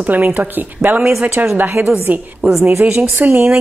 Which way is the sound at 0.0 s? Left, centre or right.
Right.